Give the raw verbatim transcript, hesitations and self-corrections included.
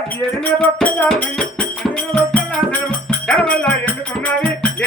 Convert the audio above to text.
ఎరిమి బొక్కలా ధనవల్ల ఎందుకున్నది.